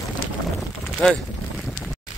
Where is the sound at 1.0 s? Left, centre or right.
Centre.